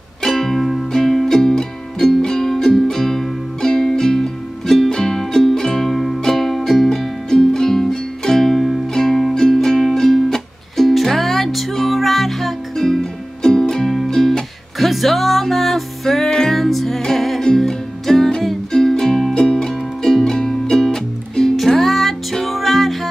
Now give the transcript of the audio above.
Tried to write haiku, 'cause all my friends had done it. Tried to write